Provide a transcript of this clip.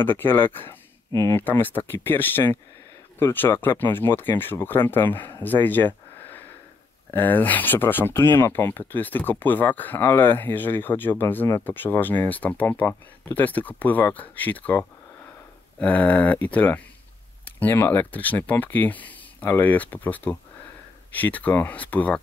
Dekielek, tam jest taki pierścień, który trzeba klepnąć młotkiem, śrubokrętem, zejdzie. Przepraszam, tu nie ma pompy, tu jest tylko pływak, ale jeżeli chodzi o benzynę, to przeważnie jest tam pompa. Tutaj jest tylko pływak, sitko i tyle. Nie ma elektrycznej pompki, ale jest po prostu sitko z pływakiem.